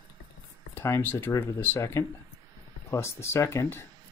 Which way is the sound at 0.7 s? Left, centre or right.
Left.